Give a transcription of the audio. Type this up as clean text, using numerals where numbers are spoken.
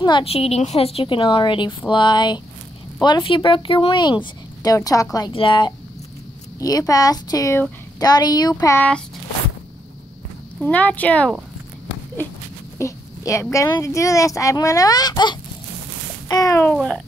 Not cheating since you can already fly. What if you broke your wings? Don't talk like that. You passed too. Dottie, you passed. Nacho. Yeah, I'm gonna do this. I'm gonna... Ow.